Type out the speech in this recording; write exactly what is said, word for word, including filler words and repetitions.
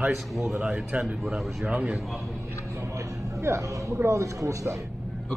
High school that I attended when I was young, and yeah, look at all this cool stuff.